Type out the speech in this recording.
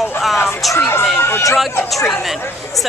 Treatment or drug treatment. So.